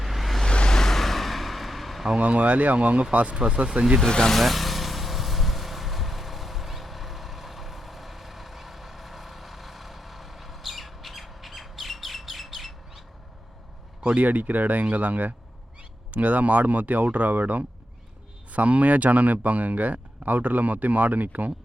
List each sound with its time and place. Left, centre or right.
0.0 s vehicle: centre
0.7 s vehicle: centre
2.2 s speech: right
3.4 s speech: right
4.3 s vehicle: centre
14.2 s speech: right